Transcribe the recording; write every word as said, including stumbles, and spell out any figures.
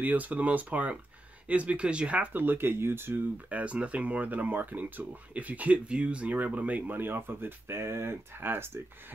Videos for the most part is because you have to look at YouTube as nothing more than a marketing tool. If you get views and you're able to make money off of it, fantastic.